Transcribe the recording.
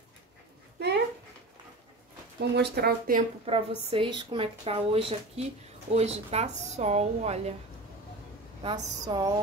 Né? Vou mostrar o tempo pra vocês, como é que tá hoje aqui. Hoje tá sol, olha. Tá sol.